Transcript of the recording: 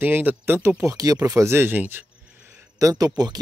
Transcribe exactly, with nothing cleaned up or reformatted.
Tem ainda tanta alporquia para fazer, gente. Tanta alporquia.